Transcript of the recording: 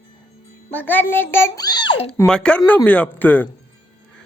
Makarna geldi. Makarna mı yaptın?